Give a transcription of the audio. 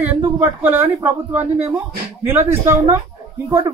ఎందుకు పట్టుకోలేదని ప్రభుత్వాన్ని మేము నిలదీస్తా ఉన్నాం. ఇంకోటి.